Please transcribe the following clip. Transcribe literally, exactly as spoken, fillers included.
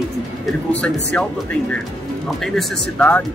Ele consegue se autoatender. Não tem necessidade.